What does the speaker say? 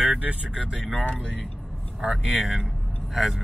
Their district that they normally are in has